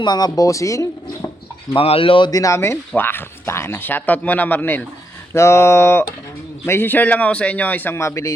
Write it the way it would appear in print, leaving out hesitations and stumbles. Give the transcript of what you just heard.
Mga bossing, mga lodi namin. Wah, tayo na. Shoutout muna, Marnel. So, may share lang ako sa inyo isang mabilis.